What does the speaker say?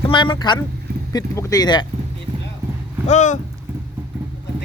ทำไมมันขันผิดปกติแท้ ติดแล้ว เออ